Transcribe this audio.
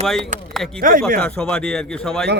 ভাই একই তো কথা সবারই আর কি, সবাই।